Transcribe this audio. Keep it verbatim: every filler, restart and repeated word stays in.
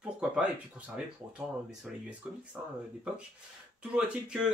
Pourquoi pas, et puis conserver pour autant mes Soleil U S Comics, hein, d'époque. Toujours est-il que